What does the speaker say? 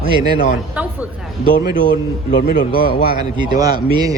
ให้เห็นแน่นอน ต้องฝึกค่ะ โดนไม่โดนหล่นไม่หล่นก็ว่ากันอีกทีแต่ว่ามีให้เห็น